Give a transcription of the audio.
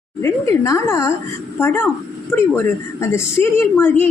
2 நாளாக படம் அப்படி ஒரு அந்த சீரியல் மாதிரியே.